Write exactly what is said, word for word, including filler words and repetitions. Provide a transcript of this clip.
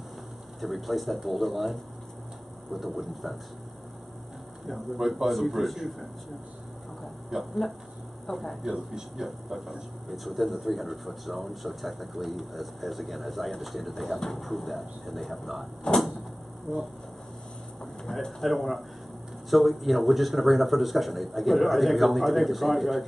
To replace that boulder line with a wooden fence. Yeah, the Right by the bridge. C P C fence, yeah. Okay. Yeah. No, okay. Yeah, the piece, yeah, that fence. It's within the three hundred foot zone, so technically, as, as again, as I understand it, they have to approve that, and they have not. Well, I, I don't wanna, So, you know, we're just gonna bring it up for discussion. I- Again, I think we all need to be on I think the the same page. contract.